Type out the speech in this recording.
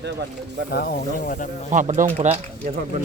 ขาออกยังว่าดำ ฮอดบันดงพุ่นละ ยังฮอด